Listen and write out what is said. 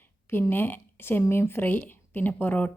പിന്നെ ചെമ്മീൻ ഫ്രൈ, പിന്നെ പൊറോട്ട.